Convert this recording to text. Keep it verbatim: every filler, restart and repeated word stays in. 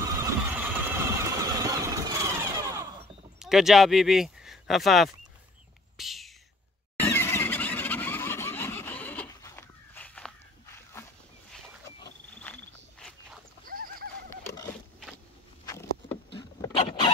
Good job, B B. High five.